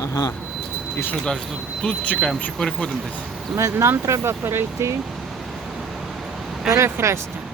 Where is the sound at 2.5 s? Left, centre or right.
Centre.